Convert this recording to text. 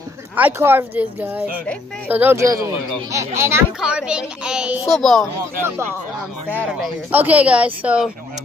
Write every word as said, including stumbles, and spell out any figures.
I carved this, guys. So don't judge me. And, and I'm carving a football. Football. On Saturday. Okay, guys, so.